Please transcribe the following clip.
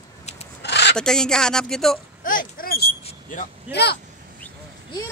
Teu kenging ka handap gitu. Hei, turun. Jiro. Jiro.